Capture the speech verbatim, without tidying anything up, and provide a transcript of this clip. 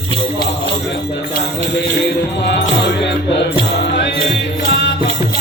रूपा अव्यक्त चांगले, रूपा अव्यक्त चांगले. ऐसा.